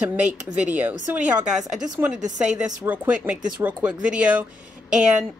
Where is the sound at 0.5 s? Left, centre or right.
Right.